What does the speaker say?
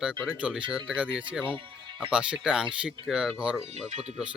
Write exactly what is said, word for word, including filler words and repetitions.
টাকা করে চল্লিশ হাজার টাকা দিয়েছি এবং পাশে একটা আংশিক আহ, ঘর ক্ষতিগ্রস্ত।